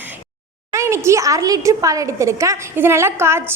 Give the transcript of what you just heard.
நான் இன்னைக்கு 1/2 லிட்டரு பால் எடுத்திருக்கேன். இது நல்லா காய்ச்சி.